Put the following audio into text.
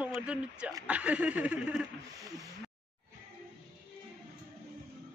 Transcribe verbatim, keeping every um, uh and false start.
Madun cha.